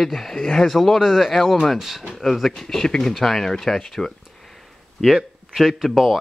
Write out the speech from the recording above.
It has a lot of the elements of the shipping container attached to it. Yep, cheap to buy.